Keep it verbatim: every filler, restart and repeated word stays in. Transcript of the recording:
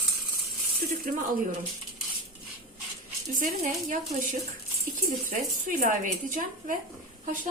Düdüklüme alıyorum. Üzerine yaklaşık iki litre su ilave edeceğim ve haşlanması